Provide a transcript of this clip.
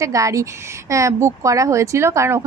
গাড়ি বুক করা হয়েছিল, কারণ।